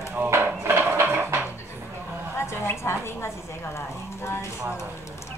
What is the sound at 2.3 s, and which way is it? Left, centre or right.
A woman's voice, left.